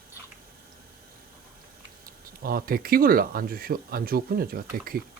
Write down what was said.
아, 데퀵을 안 주었군요. 제가 데퀵.